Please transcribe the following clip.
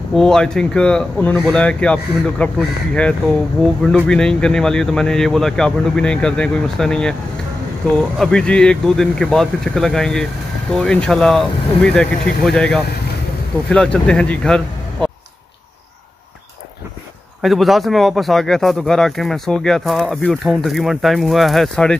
वो I think उन्होंने बोला है कि आपकी विंडो करप्ट हो चुकी है, तो वो विंडो भी नहीं करने वाली है। तो मैंने ये बोला कि आप विंडो भी नहीं कर दें, कोई मसला नहीं है। तो अभी जी 1-2 दिन के बाद फिर चक्कर लगाएंगे, तो इंशाल्लाह उम्मीद है कि ठीक हो जाएगा। तो फ़िलहाल चलते हैं जी घर। तो बाज़ार से मैं वापस आ गया था, तो घर आके मैं सो गया था। अभी उठा हूँ, तकरीबन टाइम हुआ है साढ़े।